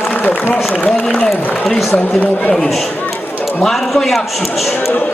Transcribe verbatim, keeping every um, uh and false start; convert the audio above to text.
Od prošle godine tri centimetra više. Marko Jakšić.